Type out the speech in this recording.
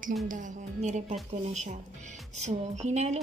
Tatlong dahon, nirepot ko na siya. So, hinalo